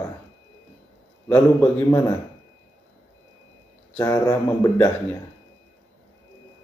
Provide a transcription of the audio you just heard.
Lalu bagaimana cara membedahnya?